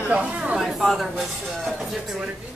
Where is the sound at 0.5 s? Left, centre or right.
Centre.